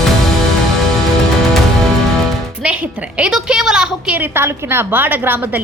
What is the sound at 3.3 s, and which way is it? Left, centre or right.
Speech, centre.